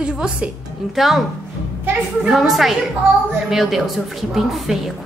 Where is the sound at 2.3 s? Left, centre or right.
Centre.